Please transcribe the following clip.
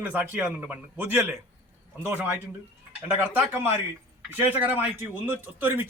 സാക്ഷിയാകുന്നുണ്ട് മണ്ണ്. ബോധ്യല്ലേ? സന്തോഷമായിട്ടുണ്ട്. എന്റെ കർത്താക്കന്മാര് വിശേഷകരമായിട്ട് ഒത്തൊരുമിച്ച്.